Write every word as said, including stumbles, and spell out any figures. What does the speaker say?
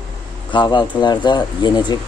Kahvaltılarda yenecek.